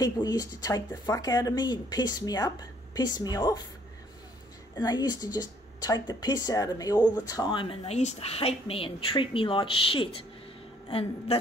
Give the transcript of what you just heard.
People used to take the fuck out of me and piss me off. And they used to just take the piss out of me all the time, and they used to hate me and treat me like shit. And